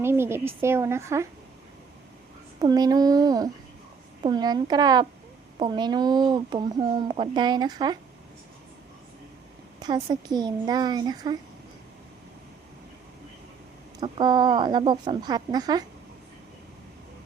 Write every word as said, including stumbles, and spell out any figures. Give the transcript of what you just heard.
ไม่มี dead pixel นะคะ ปุ่มเมนู ปุ่มย้อนกลับ ปุ่มเมนู ปุ่ม Home กดได้นะคะ touch screen ได้นะคะ แล้วก็ระบบสัมผัสนะคะ